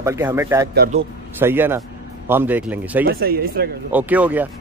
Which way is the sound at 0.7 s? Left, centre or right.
Right.